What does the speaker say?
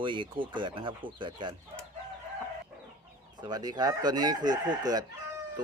อีกคู่เกิดนะครับ คู่เกิดกัน สวัสดีครับ ตัวนี้คือคู่เกิด